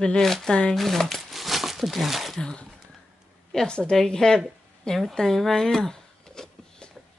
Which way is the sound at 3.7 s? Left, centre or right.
Left.